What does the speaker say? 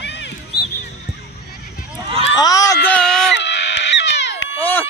Oh, go! Oh.